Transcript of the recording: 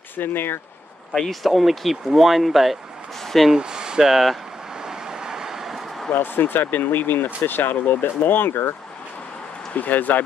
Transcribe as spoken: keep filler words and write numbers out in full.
In there. I used to only keep one, but since, uh, well, since I've been leaving the fish out a little bit longer, because I